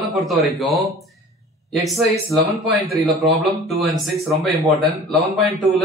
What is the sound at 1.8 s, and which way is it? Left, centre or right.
Speech, centre.